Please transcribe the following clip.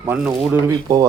மண் ஊடுருவி போவாது.